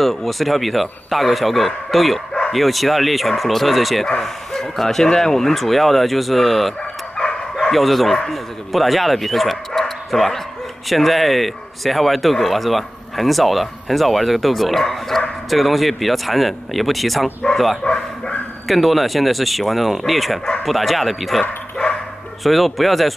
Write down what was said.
50条比特，大狗小狗都有，也有其他的猎犬、普罗特这些。啊，现在我们主要的就是要这种不打架的比特犬，是吧？现在谁还玩斗狗啊，是吧？很少的，很少玩这个斗狗了。这个东西比较残忍，也不提倡，是吧？更多呢，现在是喜欢这种猎犬不打架的比特。所以说，不要再。